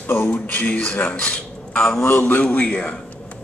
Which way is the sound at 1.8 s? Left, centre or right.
Centre.